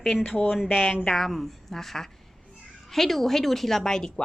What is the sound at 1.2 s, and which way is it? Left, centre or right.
A woman's voice, centre.